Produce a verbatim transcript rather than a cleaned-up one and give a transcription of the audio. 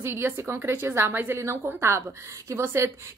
Iria se concretizar, mas ele não contava que você.